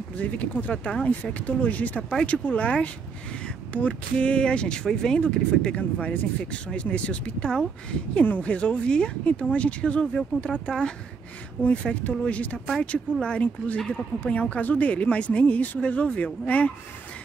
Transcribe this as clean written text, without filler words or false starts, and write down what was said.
Inclusive que contratar um infectologista particular, porque a gente foi vendo que ele foi pegando várias infecções nesse hospital e não resolvia, então a gente resolveu contratar um infectologista particular, inclusive para acompanhar o caso dele, mas nem isso resolveu, né?